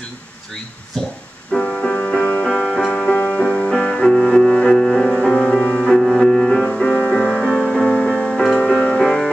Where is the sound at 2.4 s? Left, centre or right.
Centre.